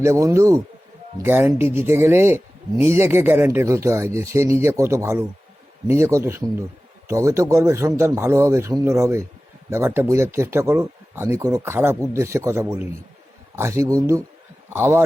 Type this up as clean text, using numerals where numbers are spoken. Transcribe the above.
বন্ধু, গ্যারান্টি দিতে গেলে নিজেকে গ্যারান্টেড হতে হয় যে সে নিজে কত ভালো, নিজে কত সুন্দর, তবে তো গর্ভের সন্তান ভালো হবে, সুন্দর হবে। ব্যাপারটা বোঝার চেষ্টা করো, আমি কোনো খারাপ উদ্দেশ্যে কথা বলিনি। আসি বন্ধু, আবার।